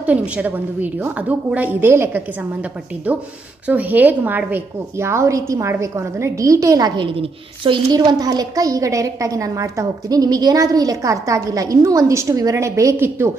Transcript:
ನಿಮಿಷದ ಒಂದು ವಿಡಿಯೋ, ಅದು ಕೂಡ ಇದೇ ಲೆಕ್ಕಕ್ಕೆ ಸಂಬಂಧಪಟ್ಟಿದ್ದು. ಸೊ ಹೇಗೆ ಮಾಡಬೇಕು, ಯಾವ ರೀತಿ ಮಾಡಬೇಕು ಅನ್ನೋದನ್ನು ಡೀಟೇಲ್ ಆಗಿ ಹೇಳಿದ್ದೀನಿ. ಸೊ ಇಲ್ಲಿರುವಂತಹ ಲೆಕ್ಕ ಈಗ ಡೈರೆಕ್ಟಾಗಿ ನಾನು ಮಾಡ್ತಾ ಹೋಗ್ತೀನಿ. ನಿಮಗೇನಾದರೂ ಈ ಲೆಕ್ಕ ಅರ್ಥ ಆಗಿಲ್ಲ, ಇನ್ನೂ ಒಂದಿಷ್ಟು ವಿವರಣೆ ಬೇಕಿತ್ತು.